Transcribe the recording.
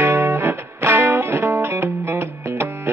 (no speech)